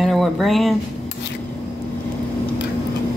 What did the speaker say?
Matter what brand.